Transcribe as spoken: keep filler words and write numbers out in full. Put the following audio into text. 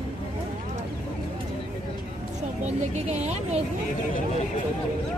सब लेके गए हैं मेरे।